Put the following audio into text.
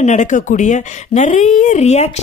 நடக்கக்கூடிய நிறைய ரியாக்ஷன்.